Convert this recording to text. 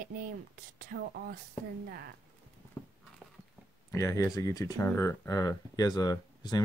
Name to tell Austin that. Yeah, he has a YouTube channel. His name.